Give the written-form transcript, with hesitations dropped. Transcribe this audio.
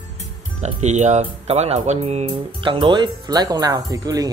Đấy, thì các bác nào có cân đối lấy con nào thì cứ liên hệ.